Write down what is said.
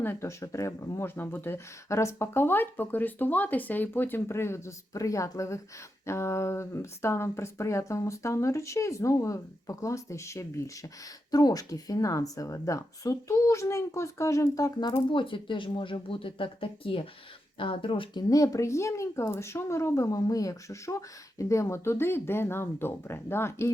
То, що треба, можна буде розпакувати, покористуватися і потім при сприятливому стану речей знову покласти ще більше. Трошки фінансово, да, сутужненько, скажімо так, на роботі теж може бути таке трошки неприємненько, але що ми робимо? Ми, якщо що, йдемо туди, де нам добре. Да? І